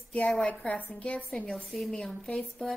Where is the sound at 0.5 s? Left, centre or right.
Left.